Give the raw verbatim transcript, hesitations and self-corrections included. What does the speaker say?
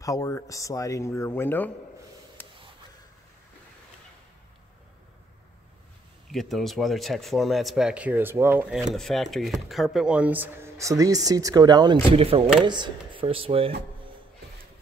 Power sliding rear window. You get those WeatherTech floor mats back here as well, and the factory carpet ones. So these seats go down in two different ways. First way.